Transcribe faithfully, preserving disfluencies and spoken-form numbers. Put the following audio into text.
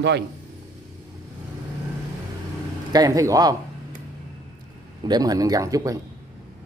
Thôi. Các em thấy rõ không? Để màn hình gần chút coi.